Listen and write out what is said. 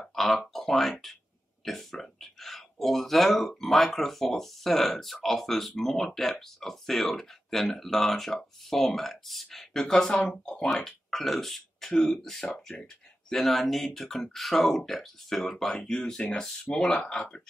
Are quite different. Although Micro Four Thirds offers more depth of field than larger formats, because I'm quite close to the subject, then I need to control depth of field by using a smaller aperture.